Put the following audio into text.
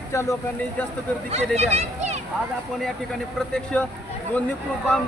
च्या लोकांनी जास्त गर्दी केलेली आहे. आज आपण या ठिकाणी प्रत्यक्ष नोंदणीकृत.